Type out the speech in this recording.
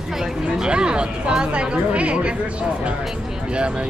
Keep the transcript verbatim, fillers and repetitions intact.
Yeah. So I was like, okay, I guess it's just me. Thank you. Yeah, man.